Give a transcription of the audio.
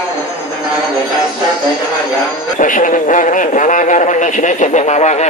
దక్షిణ దిగ్భాగమే.